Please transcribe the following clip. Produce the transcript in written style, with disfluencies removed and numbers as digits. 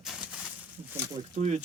Комплектуючі.